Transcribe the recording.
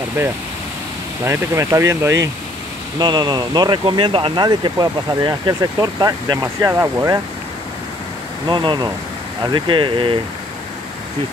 Vea, la gente que me está viendo ahí. No, no, no, no recomiendo a nadie que pueda pasar. En aquel sector está demasiada agua, vea. No, no, no. Así que si